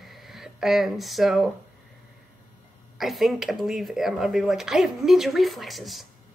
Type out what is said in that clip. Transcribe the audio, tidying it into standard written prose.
And so, I believe I'm gonna be like, I have ninja reflexes.